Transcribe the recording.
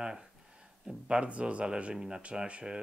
Bardzo zależy mi na czasie.